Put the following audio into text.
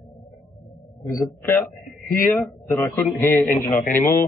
It was about here that I couldn't hear engine knock anymore.